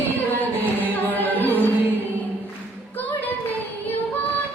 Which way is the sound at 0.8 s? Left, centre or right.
Left.